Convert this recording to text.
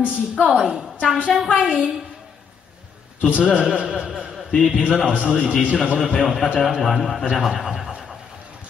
是故意，掌声欢迎。主持人及评审老师以及现场观众朋友，大家晚安，大家好。